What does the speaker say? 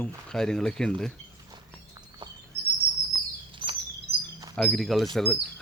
കാര്യങ്ങളൊക്കെ ഉണ്ട്. അഗ്രികൾച്ചർ.